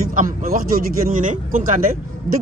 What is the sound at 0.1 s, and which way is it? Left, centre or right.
Speech, right.